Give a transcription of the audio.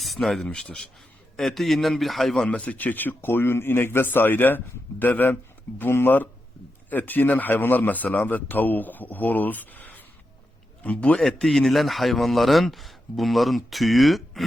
İstisna edilmiştir. Eti yenilen bir hayvan, mesela keçi, koyun, inek vesaire, deve, bunlar eti yenen hayvanlar mesela ve tavuk, horoz. Bu eti yenilen hayvanların bunların tüyü.